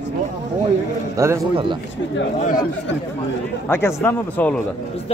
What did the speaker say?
Qayerdan sotadilar? Aka, sizdanmi bu sovliqlar?